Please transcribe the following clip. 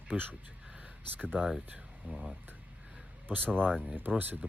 Пишуть, скидають, от, посилання і просять.